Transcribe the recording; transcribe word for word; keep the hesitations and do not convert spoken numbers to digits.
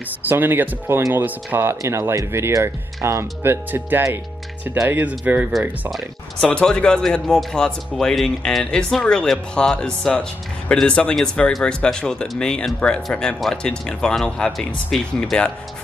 So I'm gonna get to pulling all this apart in a later video, um, but today, today is very, very exciting. So I told you guys we had more parts waiting, and it's not really a part as such, but it is something that's very, very special that me and Brett from Empire Tinting and Vinyl have been speaking about.